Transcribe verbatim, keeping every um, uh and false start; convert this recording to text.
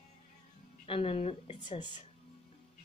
And then it says